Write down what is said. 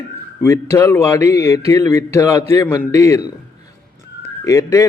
विठ्ठलवाडी येथील विठ्ठलाचे मंदिर. येथे.